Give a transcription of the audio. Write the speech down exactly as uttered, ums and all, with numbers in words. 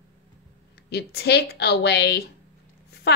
You take away five.